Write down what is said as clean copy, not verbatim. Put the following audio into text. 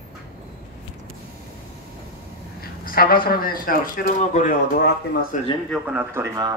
3番線の電車、後ろの5両ドア開けます。準備を行っております。